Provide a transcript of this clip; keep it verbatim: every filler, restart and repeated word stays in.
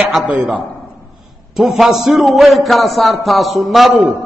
Caddaydaa. Tufasilu way kala saartaa sunnadu.